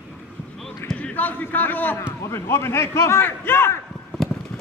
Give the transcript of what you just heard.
Robin, Robin, hey, komm! Ja!